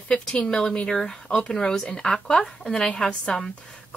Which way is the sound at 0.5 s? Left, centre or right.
Centre.